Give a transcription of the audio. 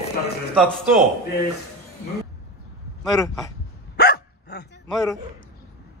2つと、ノエル、はい。ノエル。